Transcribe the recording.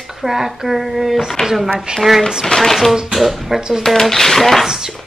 Crackers. These are my parents' pretzels. Pretzels, they're obsessed.